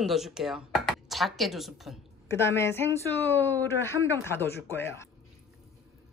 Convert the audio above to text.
넣어줄게요. 작게 2스푼. 그 다음에 생수를 한 병 다 넣어줄 거예요.